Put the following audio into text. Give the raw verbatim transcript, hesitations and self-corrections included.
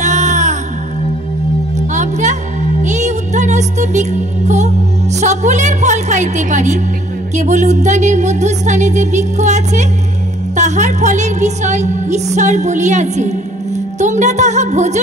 আমরা এই উদ্যানস্থ বৃক্ষ সকলের ফল খাইতে পারি, কেবল উদ্যানের মধ্যস্থানে যে বৃক্ষ আছে তাহার ফলের বিষয় ঈশ্বর বলিয়াছে, তোমরা তাহা ভোজন।